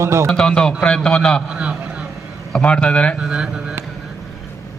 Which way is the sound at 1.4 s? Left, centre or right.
Centre.